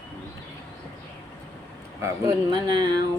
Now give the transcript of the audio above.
ต้นมะนาว